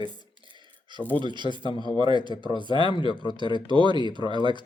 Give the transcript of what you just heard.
Що будуть щось там говорити про землю, про території, про